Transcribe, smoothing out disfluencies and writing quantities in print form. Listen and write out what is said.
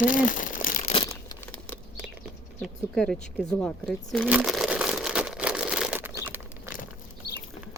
Це цукерочки з лакрицею.